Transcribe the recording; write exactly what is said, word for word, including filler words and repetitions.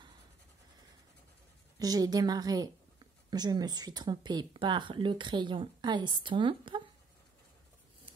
J'ai démarré, je me suis trompée par le crayon à estompe.